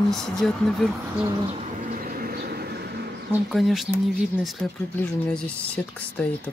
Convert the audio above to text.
Они сидят наверху. Вам, конечно, не видно, если я приближу. У меня здесь сетка стоит.